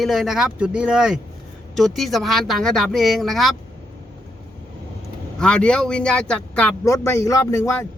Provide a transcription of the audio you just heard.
เลยนะครับ จุดนี้เลย จุดที่สะพานต่างระดับนี่เองนะครับ เอาเดี๋ยววิญญาจะกลับรถมาอีกรอบหนึ่งว่า